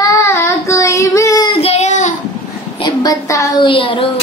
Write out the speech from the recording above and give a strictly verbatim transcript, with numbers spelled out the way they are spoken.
कोई मिल गया है, बताओ यारो।